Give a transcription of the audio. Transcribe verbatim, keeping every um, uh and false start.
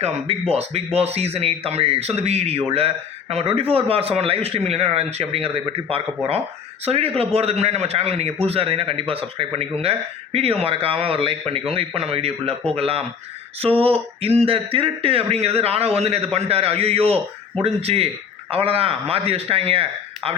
Bigg Boss Bigg Boss season eight Tamil. So இந்த வீடியோவில் நம்ம twenty four bar seven live streaming என்ன நடந்துச்சு அப்படிங்கிறத பற்றி பார்க்க போகிறோம். ஸோ வீடியோக்குள்ளே போகிறதுக்கு முன்னாடி நம்ம சேனலுக்கு நீங்கள் புதுசாக இருந்தீங்கன்னா கண்டிப்பாக சப்ஸ்கிரைப் பண்ணிக்கோங்க. வீடியோ மறக்காமல் ஒரு லைக் பண்ணிக்கோங்க. இப்போ நம்ம வீடியோக்குள்ளே போகலாம். ஸோ இந்த திருட்டு அப்படிங்கிறது ராணவ் வந்து நேற்று பண்ணிட்டாரு. ஐயோ முடிஞ்சுச்சு, அவ்வளோதான், மாற்றி வச்சிட்டாங்க.